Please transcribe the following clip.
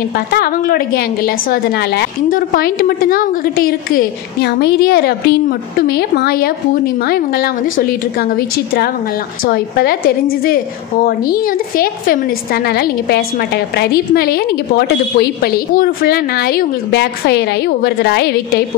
பார்த்தா அவங்களோட கேங் இல்லை. ஸோ அதனால இந்த ஒரு பாயிண்ட் மட்டும்தான் அவங்க கிட்ட இருக்கு, நீ அமைதியா இரு அப்படின்னு மட்டுமே மாயா, பூர்ணிமா இவங்கெல்லாம் வந்து சொல்லிட்டு இருக்காங்க, விசித்ரா அவங்கெல்லாம். ஸோ இப்போதான் தெரிஞ்சுது, ஓ நீங்கள் வந்து ஃபேக் ஃபெமினிஸ்ட் தானே, அதனால நீங்கள் பேச மாட்டாங்க. பிரதீப் மேலேயே நீங்கள் போட்டது பொய் பழி, ஊர் ஃபுல்லாக நாரி உங்களுக்கு பேக் ஃபயர் ஆகி ஒவ்வொருத்தராக எவிக்ட் ஆகி.